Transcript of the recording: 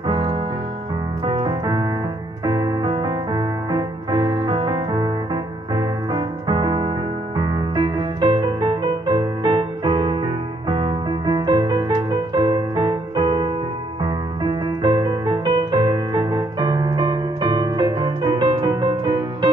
(no speech)